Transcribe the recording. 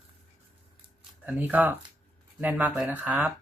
ตอนนี้ก็ แน่นมากเลยนะครับ